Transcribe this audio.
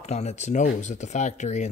On its nose at the factory.